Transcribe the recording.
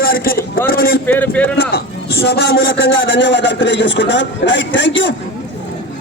వారికి గౌరవనీయులు పేరు పేరున సభామూలకంగా ధన్యవాదాలు తెలియజేసుకుంటాం. Right, thank you.